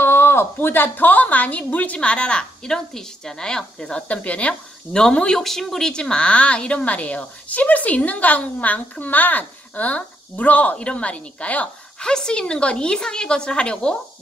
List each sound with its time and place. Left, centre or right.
0.0 s a woman's voice: left; by 4.0 s centre
4.1 s a woman's voice: left
5.4 s a woman's voice: centre; by 11.7 s left
12.0 s a woman's voice: centre